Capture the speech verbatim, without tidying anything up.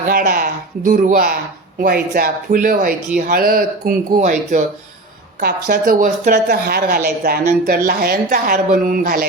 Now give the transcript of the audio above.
आघाडा दुर्वा व्हायचा, फुलं व्हायची, हळद कुंकू व्हायचं, कापसाचं वस्त्राचा हार घालायचा, नंतर लाह्यांचा हार बनवून घालायचा.